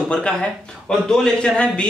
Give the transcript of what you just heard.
ऊपर का है और दो लेक्चर है।